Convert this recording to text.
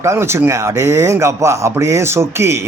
வச்சுக்கோங்க, அடேங்கப்பா அப்படியே சொக்கி.